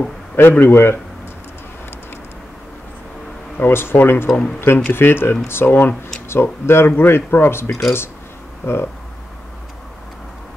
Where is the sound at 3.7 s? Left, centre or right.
Left.